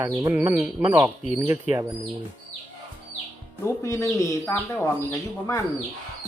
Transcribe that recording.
จากนี้มันออกปีนึงจักเที่ยบัดหนูนี่ หนูปีหนึ่งนี่ตามแต่ออกนี่ก็อยู่ประมาณ